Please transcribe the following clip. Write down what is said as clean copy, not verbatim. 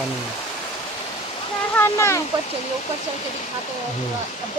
ऊपर चलिए, ऊपर चल के दिखाते हैं थोड़ा।